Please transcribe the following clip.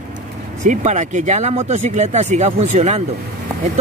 Sí, para que ya la motocicleta siga funcionando.